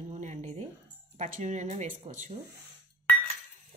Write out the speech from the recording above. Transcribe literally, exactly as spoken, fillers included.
నూనె అండి ఇది, పచ్చి నూనె అయినా వేసుకోవచ్చు.